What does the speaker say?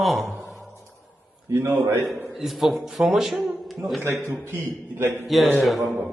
You know, right? It's for promotion? No, it's like to pee. It's like wash your bum.